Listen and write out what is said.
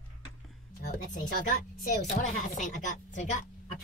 So let's see. So I've got Sue. So what I have, as I was saying, we've got our